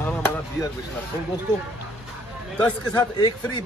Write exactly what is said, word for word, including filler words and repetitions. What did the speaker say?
नाम हमारा B are Vishwanath. और दोस्तों दस के साथ एक फ्री।